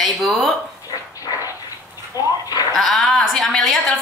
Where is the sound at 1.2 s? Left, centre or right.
Left.